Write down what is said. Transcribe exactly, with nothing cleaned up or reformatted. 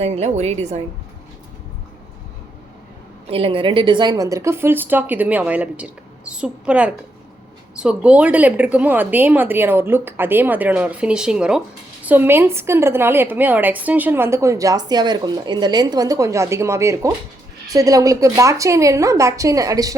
இல்லை, ஒரே டிசைன் இல்லைங்க, ரெண்டு டிசைன் வந்திருக்கு. ஃபுல் ஸ்டாக் இதுவுமே அவைலபிலிட்டி இருக்குது. சூப்பராக இருக்குது. ஸோ கோல்டில் எப்படி இருக்குமோ அதே மாதிரியான ஒரு லுக், அதே மாதிரியான ஒரு ஃபினிஷிங் வரும். ஸோ மென்ஸ்க்குன்றதுனால எப்பவுமே அதோட எக்ஸ்டென்ஷன் வந்து கொஞ்சம் ஜாஸ்தியாகவே இருக்கும். இந்த லென்த் வந்து கொஞ்சம் அதிகமாகவே இருக்கும். ஸோ இதில் உங்களுக்கு பேக் செயின் வேணும்னா back chain additional.